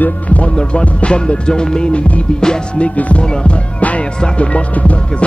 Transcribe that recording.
On the run from the domain and EBS niggas on a hunt. I ain't stopping much to blunt, cause